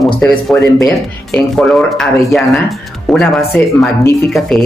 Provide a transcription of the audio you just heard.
Como ustedes pueden ver, en color avellana, una base magnífica que